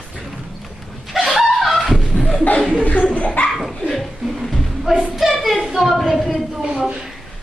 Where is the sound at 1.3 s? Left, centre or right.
Centre.